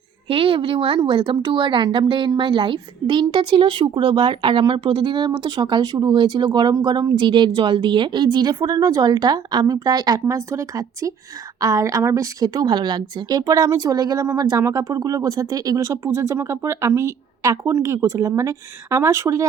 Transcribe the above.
Hey everyone, welcome to a random day in my life. দিনটা ছিল শুক্রবার, আর আমার প্রতিদিনের মতো সকাল শুরু হয়েছিল গরম গরম জিরের জল দিয়ে। এই জিরে ফোটানো জলটা আমি প্রায় এক মাস ধরে খাচ্ছি, আর আমার বেশ খেতেও ভালো লাগছে। এরপরে আমি চলে গেলাম আমার জামা কাপড়গুলো গোছাতে। এগুলো সব পুজোর জামা কাপড়, আমি এখন গিয়ে গোছালাম। মানে আমার শরীরে।